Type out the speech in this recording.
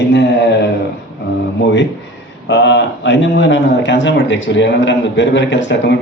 ಐದನೇ ಮೂವಿ ನಾನು ಕ್ಯಾನ್ಸಲ್ ಮಾಡಿದೆ ಆ್ಯಕ್ಚುಲಿ. ಏನಂದರೆ ನಾನು ಬೇರೆ ಬೇರೆ ಕೆಲಸ ಕಮಿಟ್.